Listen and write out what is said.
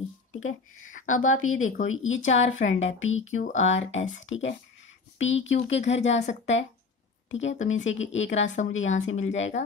ठीक है। अब आप ये देखो, ये चार फ्रेंड है PQRS, ठीक है। PQ के घर जा सकता है, ठीक है, तो मीन्स एक रास्ता मुझे यहाँ से मिल जाएगा।